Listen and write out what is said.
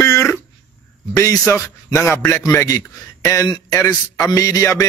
Puur bezig nanga black magic. En er is a media ben